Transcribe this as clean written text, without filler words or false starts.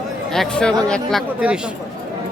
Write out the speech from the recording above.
100 এবং 1,30,000।